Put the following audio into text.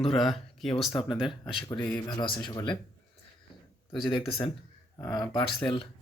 বন্ধুরা, কী অবস্থা আপনাদের? আশা করি ভালো আছেন সকলে। তো যে দেখতেছেন পার্সেল।